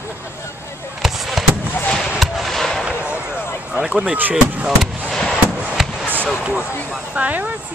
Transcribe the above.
I like when they change colors. It's so cool. Fireworks.